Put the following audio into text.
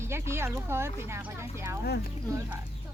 ยายสีเอาลูกเขย ปีหน้าเขาจังสิเอา